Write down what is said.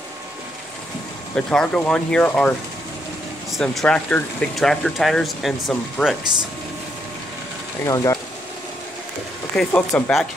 The cargo on here are some big tractor tires and some bricks. Hang on, guys. Okay, folks, I'm back.